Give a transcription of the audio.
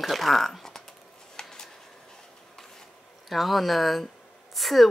可怕。然后呢，刺。